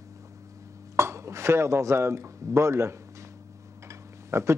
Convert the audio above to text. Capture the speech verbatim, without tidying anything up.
Faire dans un bol un petit